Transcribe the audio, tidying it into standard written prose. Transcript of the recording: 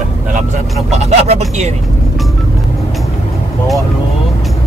Dah lama sangat tak nampak berapa K ni. Bawa dulu.